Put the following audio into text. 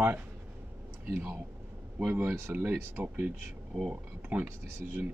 You know, whether it's a late stoppage or a points decision.